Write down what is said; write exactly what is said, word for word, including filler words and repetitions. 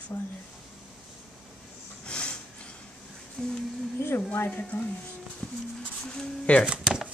Farther. These are wide pepperonis. Here.